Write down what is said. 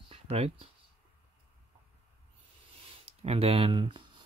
right? And then